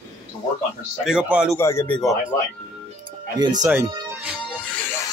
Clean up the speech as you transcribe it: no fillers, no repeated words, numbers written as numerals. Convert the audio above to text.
To work on her second Big up all who got get big up. My Life. We inside.